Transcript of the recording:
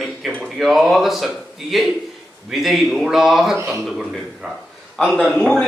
முடியாத சக்தியை விதை நூலாக தந்து கொண்டிருக்கிறார். அந்த நூலில்.